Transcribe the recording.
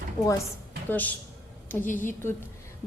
Ось, тож її тут.